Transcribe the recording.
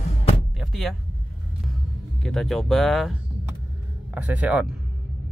TFT ya. Kita coba ACC on.